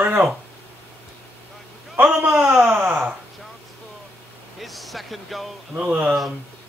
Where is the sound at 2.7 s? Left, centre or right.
Centre.